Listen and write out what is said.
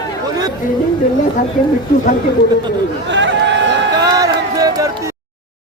Training दिल्यासारखे मिट्टू सारखे बोलत नाही. सरकार हमसे डरती.